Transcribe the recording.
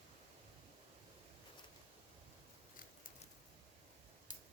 (no speech)